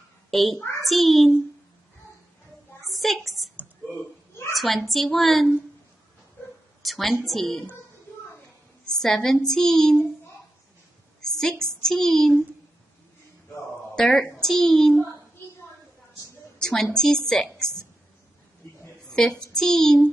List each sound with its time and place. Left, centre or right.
0.3 s a child's voice: centre
0.6 s a sound: left
0.8 s a woman's voice: centre
2.9 s a sound: centre
3.9 s a sound: left
4.6 s a woman's voice: centre
6.8 s a woman's voice: centre
8.8 s a woman's voice: centre
11.1 s a woman's voice: centre
13.9 s a woman's voice: centre
16.5 s a sound: centre
16.9 s a woman's voice: centre
19.0 s child singing: centre